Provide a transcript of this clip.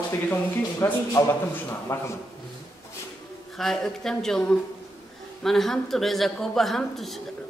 Гуфтагитон мумкин, он кас албатта мушунад. Марҳамат. Хай, Өктамҷон, мана ҳам ту резакоба, ҳам ту.